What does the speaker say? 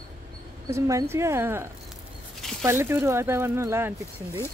కొంచెం మంచిగా పల్లెటూరు వాతావరణంలా అనిపించింది.